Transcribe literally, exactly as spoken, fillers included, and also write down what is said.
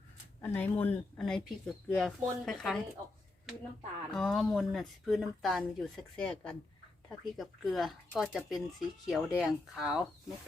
อันไหนมนอันไหนพริกกับเกลือ มน คล้าย จะเป็นออกพื้นน้ำตาล ๆอ๋อมนน่ะพื้นน้ำตาลมันอยู่แทรกๆกัน ถ้าพริกกับเกลือก็จะเป็นสีเขียวแดงขาวไม่